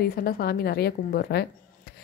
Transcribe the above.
ரீசெண்டாக சாமி நிறைய கும்பிட்றேன்.